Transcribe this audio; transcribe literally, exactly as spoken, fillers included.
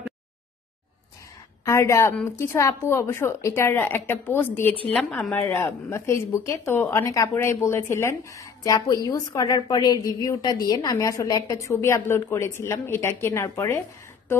আর কিছু আপু অবশ্য এটার একটা পোস্ট দিয়েছিলাম আমার ফেসবুকে, তো অনেক আপুরাই বলেছিলেন যে আপু ইউজ করার পরে রিভিউটা দিয়েন। আমি আসলে একটা ছবি আপলোড করেছিলাম এটা কেনার পরে, তো।